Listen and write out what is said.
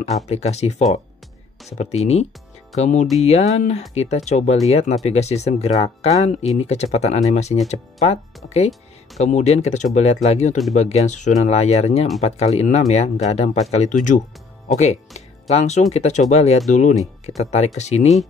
Aplikasi Fold seperti ini. Kemudian kita coba lihat navigasi sistem gerakan, ini kecepatan animasinya cepat, oke. Kemudian kita coba lihat lagi untuk di bagian susunan layarnya 4x6 ya, nggak ada 4x7. Oke, langsung kita coba lihat dulu nih. Kita tarik ke sini.